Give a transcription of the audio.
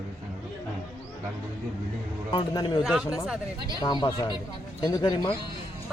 దాని గురించి బిల్డింగ్ కూడా బాగుంటుందని మీ ఉద్దేశం? రాంప్రసాద్ రెడ్డి. ఎందుకనిమ్మా?